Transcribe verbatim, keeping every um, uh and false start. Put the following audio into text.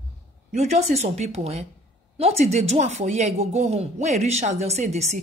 You just see some people, eh? Nothing they do am for here, e go go home. When e reach house, dem say e dey sick.